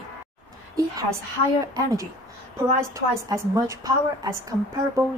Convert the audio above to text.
It has higher energy, provides twice as much power as comparable